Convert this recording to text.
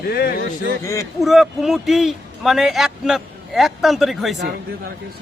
পুরো কমিটি মানে একতান্ত্রিক হয়েছে।